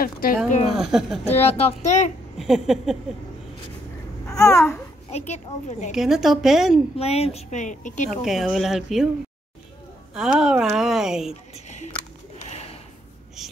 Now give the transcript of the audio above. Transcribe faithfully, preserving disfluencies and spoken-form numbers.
The Come on. The helicopter. Ah, I get over it. You cannot open. My hand's spray. I get over. Okay, I will help you. All right.